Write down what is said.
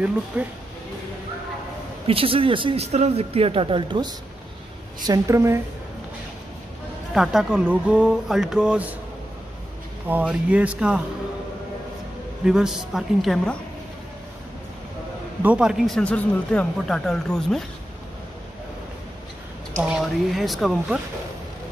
Look पे पीछे से ऐसे इस तरह दिखती है टाटा अल्ट्रोज़। सेंटर में टाटा का लोगो अल्ट्रोज़, और ये इसका reverse parking camera. दो पार्किंग सेंसर्स मिलते हैं हमको टाटा अल्ट्रोज़ में। और ये है इसका बम्पर।